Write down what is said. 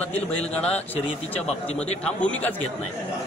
बैलगाडा शर्यतीच्या बाबतीमध्ये ठाम भूमिकाच घेत नाही.